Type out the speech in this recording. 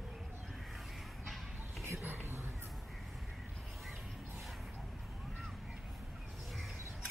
हे भगवान।